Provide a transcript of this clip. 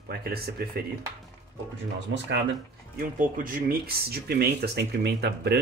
Põe aquele que você preferir. Um pouco de noz moscada e um pouco de mix de pimentas. Tem pimenta branca.